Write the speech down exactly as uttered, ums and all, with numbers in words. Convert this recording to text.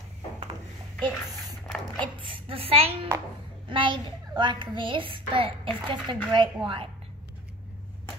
It's, it's the same made like this, but it's just a great white.